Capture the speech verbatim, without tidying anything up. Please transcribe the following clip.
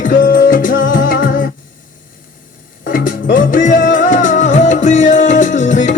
কোথায়? ও প্রিয়া, ও প্রিয়া, তুমি।